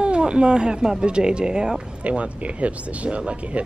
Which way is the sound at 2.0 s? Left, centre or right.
Right.